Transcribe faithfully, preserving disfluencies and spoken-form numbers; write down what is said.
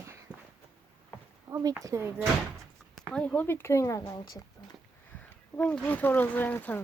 Hobbit köyde. Ay, Hobbit köyü nereden çıktı? Bugün Hint horozlarını tanıtacağım.